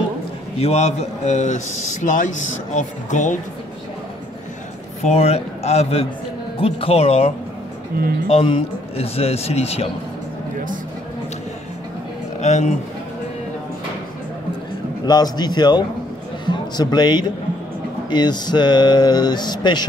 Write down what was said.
You have a slice of gold for have a good color on the silicium. Yes. And last detail, the blade is special.